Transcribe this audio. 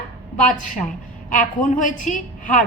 বাদশাহ, এখন হয়েছি।